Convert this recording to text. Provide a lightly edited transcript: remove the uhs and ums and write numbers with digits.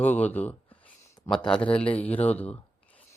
ಹೋಗೋದು ಮತ್ತು ಅದರಲ್ಲೇ ಇರೋದು.